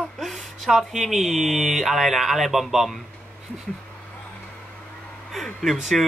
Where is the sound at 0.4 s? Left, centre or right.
Centre.